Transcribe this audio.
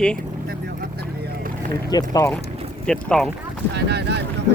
แต้มเดียวครับแต้มเดียว 7-2 7-2 ได้ได้ได้ไม่ต้อง